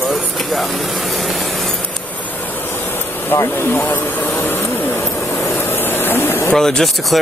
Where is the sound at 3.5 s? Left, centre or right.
Left.